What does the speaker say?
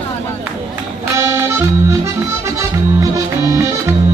(no speech)